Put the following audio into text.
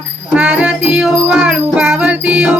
आरती ओवाळू भावारती.